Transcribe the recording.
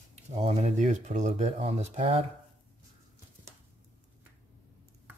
All I'm going to do is put a little bit on this pad.